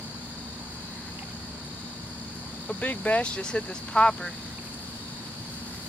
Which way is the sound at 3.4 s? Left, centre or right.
Centre.